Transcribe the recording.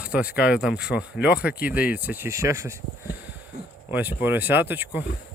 Хтось каже там, що Льоха кидається чи ще щось. Ось поросяточку.